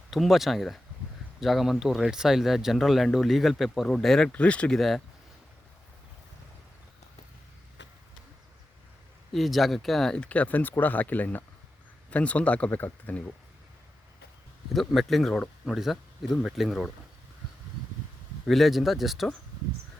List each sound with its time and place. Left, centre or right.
0.1 s speech: centre
4.3 s speech: centre
4.8 s speech: centre
9.3 s speech: centre
10.2 s speech: centre
14.7 s speech: centre
18.4 s speech: centre